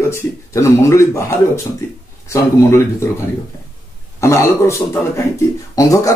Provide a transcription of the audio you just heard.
ଅଛି, ତେଣୁ ମଣ୍ଡଳୀ ବାହାରେ ଅଛନ୍ତି, ସେମାନଙ୍କୁ ମଣ୍ଡଳୀ ଭିତରକୁ ଆଣିବା ପାଇଁ। ଆମେ ଆଲୋକର ସନ୍ତାନ କାହିଁକି ଅନ୍ଧକାର?